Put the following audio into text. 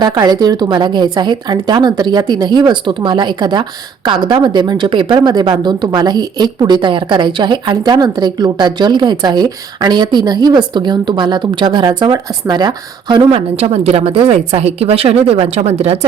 काळे तीळ तुम्हाला घ्यायचे आहेत आणि त्यानंतर या तीनही वस्तू तुम्हाला एखाद्या कागदामध्ये म्हणजे पेपरमध्ये बांधून तुम्हाला ही एक पुडी तयार करायची आहे आणि त्यानंतर एक लोटा जल घ्यायचा आहे आणि या तीनही वस्तू घेऊन तुम्हाला तुमच्या घराजवळ असणाऱ्या हनुमानांच्या मंदिरामध्ये जायचं आहे किंवा शनिदेवांच्या मंदिरात.